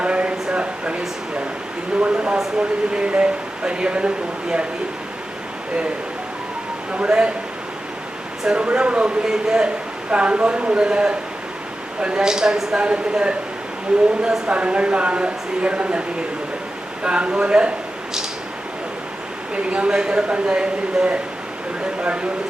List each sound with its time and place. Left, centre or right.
0.0 s a sound: right
2.0 s a sound: right
2.6 s speech: right
6.9 s speech: right
8.4 s speech: right
10.1 s speech: right
19.5 s speech: right